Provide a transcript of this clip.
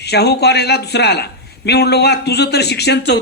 शाहू कॉलेजला दुसरा आला. मी म्हणलो, वा, तुझं तर शिक्षण.